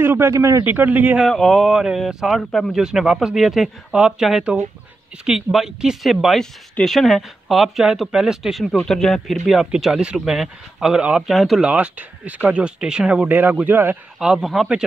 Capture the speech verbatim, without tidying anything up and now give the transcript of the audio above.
रुपए की मैंने टिकट ली है और साठ रुपये मुझे उसने वापस दिए थे। आप चाहे तो इसकी इक्कीस से बाईस स्टेशन है, आप चाहे तो पहले स्टेशन पे उतर जाएं, फिर भी आपके चालीस रुपए हैं। अगर आप चाहें तो लास्ट इसका जो स्टेशन है वो डेरा गुजरा है, आप वहाँ पे।